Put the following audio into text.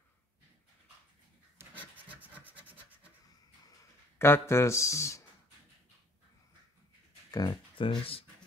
Cactus. Cactus.